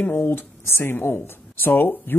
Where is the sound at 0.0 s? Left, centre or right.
Left.